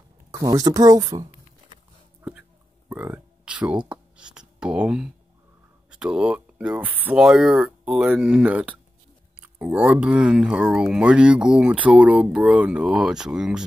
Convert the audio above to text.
Come on, where's the proof? Red Chalk, Bomb, Stella, the Fire, Lynette, Robin, Hero, Mighty Eagle, Matilda, Brown, the Hatchlings.